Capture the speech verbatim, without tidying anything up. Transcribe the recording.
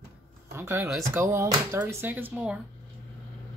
Okay, let's go on for thirty seconds more.